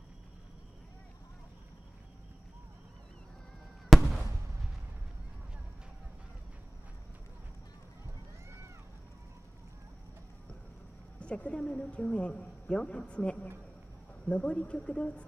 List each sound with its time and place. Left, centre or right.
3.9 s fireworks: centre
11.1 s a woman's voice: centre